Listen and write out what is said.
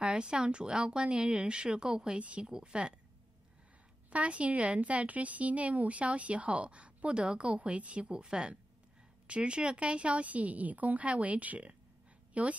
而向主要关联人士购回其股份。发行人在知悉内幕消息后，不得购回其股份，直至该消息已公开为止。尤。